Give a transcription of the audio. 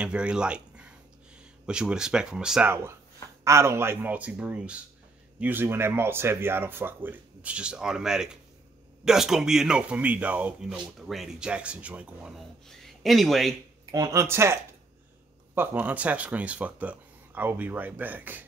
And very light, what you would expect from a sour. I don't like malty brews. Usually when that malt's heavy, I don't fuck with it. It's just automatic. That's gonna be a no for me, dog. You know, with the Randy Jackson joint going on. Anyway, on Untappd. Fuck, my Untappd screen's fucked up. I will be right back.